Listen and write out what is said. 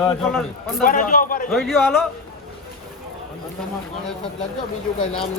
Colour 1500. જોઈ લ્યો, હાલો. બીજું કઈ નામ.